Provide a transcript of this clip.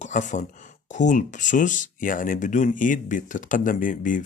عفوا kulpsuz يعني بدون ايد، بتتقدم.